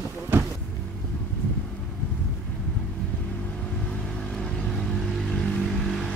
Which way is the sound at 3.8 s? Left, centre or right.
Centre.